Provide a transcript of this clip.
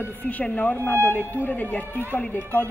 D'ufficio e norma do lettura degli articoli del codice.